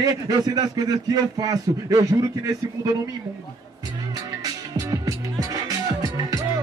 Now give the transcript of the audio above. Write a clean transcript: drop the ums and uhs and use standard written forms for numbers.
Eu sei das coisas que eu faço. Eu juro que nesse mundo eu não me imundo.